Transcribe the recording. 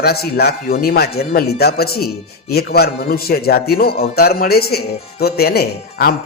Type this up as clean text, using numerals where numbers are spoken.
84 લાખ યોનિમાં જન્મ લીધા પછી એકવાર મનુષ્ય જાતિનો અવતાર મળે છે, તો તેને આમ.